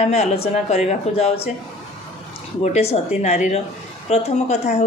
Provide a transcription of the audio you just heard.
ଆମେ ଆଲୋଚନା କରିବାକୁ ଯାଉଛେ ଗୋଟେ ସତୀ ନାରୀର ପ୍ରଥମ କଥା।